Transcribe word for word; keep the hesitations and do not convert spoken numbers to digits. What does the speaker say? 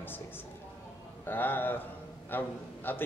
Six. I, I, I think.